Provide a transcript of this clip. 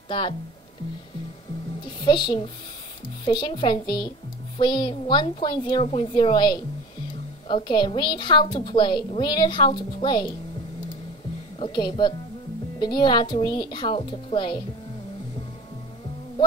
That Fishing Frenzy 1.0.08. Okay, read how to play. Read it how to play. Okay, but you have to read how to play.